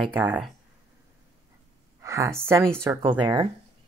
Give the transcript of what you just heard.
Like a semicircle there.